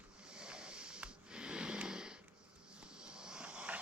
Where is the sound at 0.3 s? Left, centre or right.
Centre.